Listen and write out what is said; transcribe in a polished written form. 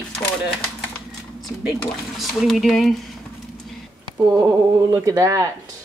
Forward to some big ones. What are we doing? Oh, look at that.